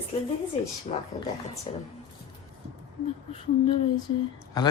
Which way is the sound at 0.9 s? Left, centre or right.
Left.